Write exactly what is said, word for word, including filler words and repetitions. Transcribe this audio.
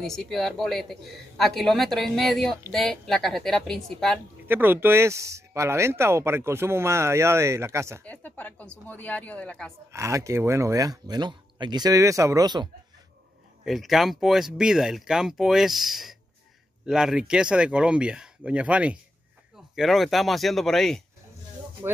Municipio de Arbolete, a kilómetro y medio de la carretera principal. ¿Este producto es para la venta o para el consumo más allá de la casa? Este es para el consumo diario de la casa. Ah, qué bueno, vea. Bueno, aquí se vive sabroso. El campo es vida, el campo es la riqueza de Colombia. Doña Fanny, ¿qué era lo que estábamos haciendo por ahí?